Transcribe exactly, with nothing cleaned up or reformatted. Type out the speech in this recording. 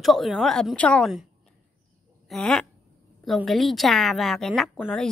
Trội nó là ấm tròn. Đấy, giống cái ly trà và cái nắp của nó lại.